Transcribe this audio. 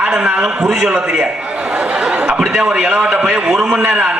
ஆடுனாலும் குறி சொல்ல தெரியாது. அப்படித்தான் ஒரு இளவட்ட போய் ஒரு மணி நேரம்.